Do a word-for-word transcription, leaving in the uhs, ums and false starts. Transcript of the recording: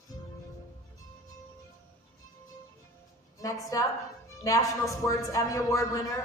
Next up, National Sports Emmy Award winner.